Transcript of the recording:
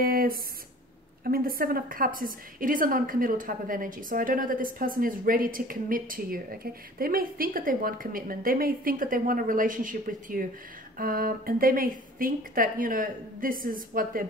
I mean, the Seven of Cups is a non-committal type of energy. So I don't know that this person is ready to commit to you, okay? They may think that they want commitment. They may think that they want a relationship with you. And they may think that, you know, this is what they're